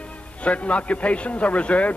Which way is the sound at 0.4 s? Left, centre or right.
Left.